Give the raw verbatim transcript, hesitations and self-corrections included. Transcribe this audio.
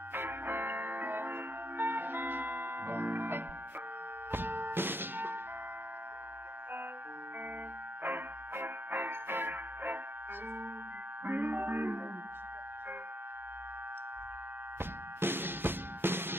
(no speech)